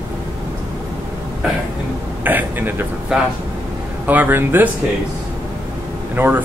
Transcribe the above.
In a different fashion. However, in this case, in order